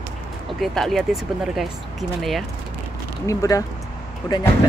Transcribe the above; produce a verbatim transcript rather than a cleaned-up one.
Oke, tak liatin sebentar guys, gimana ya? Ini udah udah nyampe.